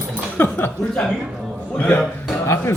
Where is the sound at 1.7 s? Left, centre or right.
Left.